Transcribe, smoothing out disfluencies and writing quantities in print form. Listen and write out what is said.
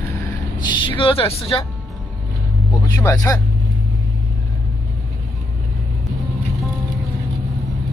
七哥在试驾，我们去买菜。